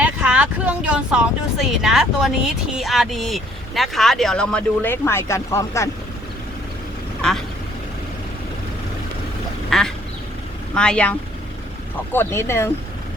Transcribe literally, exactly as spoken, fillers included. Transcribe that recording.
นะคะ เครื่องยนต์ สองจุดสี่ นะ ตัวนี้ ที อาร์ ดี นะคะ เดี๋ยวเรามาดูเลขไมล์กันพร้อมกัน อ่ะ อ่ะ มายัง ขอกดนิดนึง